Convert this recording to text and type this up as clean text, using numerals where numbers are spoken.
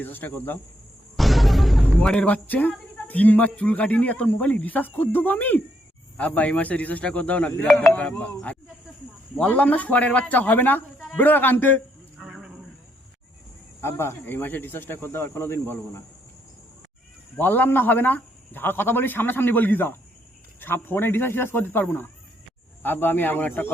রিচার্জটা করে দাও। শুয়ারের বাচ্চা, 3 মাস চুল কাটিনি আর তোর মোবাইলে রিচার্জ করে দেবো আমি? আব্বা, এই মাসে রিচার্জটা করে দাও না, বিরাট দরকার আব্বা। বললাম না শুয়ারের বাচ্চা, হবে না, বেরো এখানতে। আব্বা, এই মাসে রিচার্জটা করে দাও, আর কোনোদিন বলবো না। বললাম না হবে না, যা কথা বলি সামনাসামনি বলবি যা, ফোনে রিচার্জ টিচার্জ করতে পারবো না। আব্বা, আমি এমন একটা।